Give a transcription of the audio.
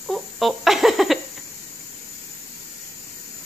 Oh, oh.